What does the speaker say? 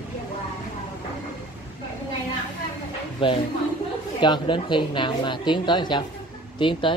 Về cho đến khi nào mà tiến tới sao? Tiến tới.